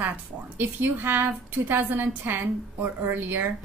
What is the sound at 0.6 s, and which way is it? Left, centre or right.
A woman's voice, right.